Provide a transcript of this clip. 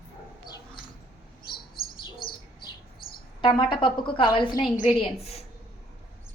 టమాటా పప్పుకు కావలసిన ఇంగ్రీడియంట్స్.